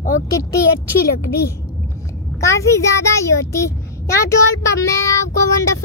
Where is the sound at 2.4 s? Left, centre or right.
Left.